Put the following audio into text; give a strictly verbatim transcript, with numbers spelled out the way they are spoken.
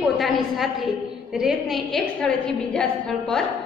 પોતાની સાથે રેતને એક સ્થળેથી બીજા સ્થળ પર.